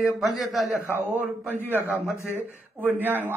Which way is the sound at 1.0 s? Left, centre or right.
Right.